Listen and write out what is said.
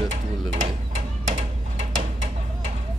তুলবে।